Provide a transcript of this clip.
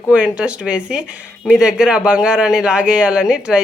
ఎక్కువ ఇంట్రెస్ట్ వేసి మీ దగ్గర ఆ బంగారాన్ని లాగేయాలని ట్రై.